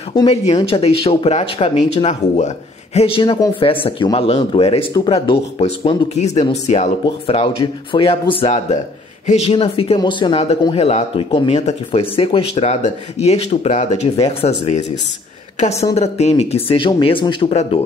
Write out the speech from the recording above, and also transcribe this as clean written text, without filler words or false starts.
O meliante a deixou praticamente na rua. Regina confessa que o malandro era estuprador, pois quando quis denunciá-lo por fraude, foi abusada. Regina fica emocionada com o relato e comenta que foi sequestrada e estuprada diversas vezes. Cassandra teme que seja o mesmo estuprador.